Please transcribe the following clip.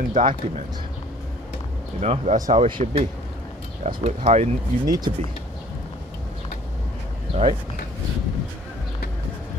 Document. You know, that's how it should be. That's how you need to be. All right.